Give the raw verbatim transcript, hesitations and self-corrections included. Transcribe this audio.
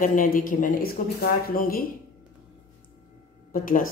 करना है। देखिए मैंने इसको भी काट लूँगी पतला।